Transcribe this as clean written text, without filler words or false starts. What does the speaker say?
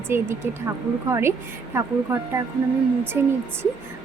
যে এদিকে ঠাকুর ঘরটা এখন আমি মুছে নিচ্ছি।